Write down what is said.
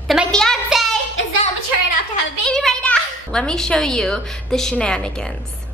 That my fiance is not mature enough to have a baby right now. Let me show you the shenanigans.